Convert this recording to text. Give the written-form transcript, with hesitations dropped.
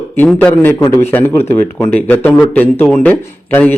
Inter అనేటువంటి విషయాన్ని గుర్తుపెట్టుకోండి. గతంలో 10th ఉండే, కానీ ఈ